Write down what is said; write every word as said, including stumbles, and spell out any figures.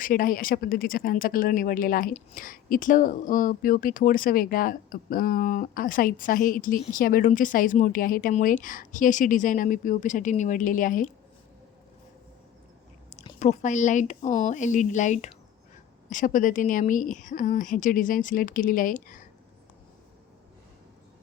Shade आहे अशा पद्धतीचा फॅनचा कलर निवडलेला आहे. इथलं P O P थोडंसं वेगळ्या साईजचं आहे. इथली ह्या बेडरूमची साईज मोठी आहे, त्यामुळे ही अशी डिझाईन आम्ही पी ओ पीसाठी निवडलेली आहे. Profile light, L E D light अशा पद्धतीने आम्ही ह्याची डिझाईन सिलेक्ट केलेली आहे.